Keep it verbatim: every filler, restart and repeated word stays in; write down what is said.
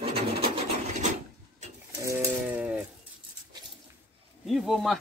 É... E vou marcar.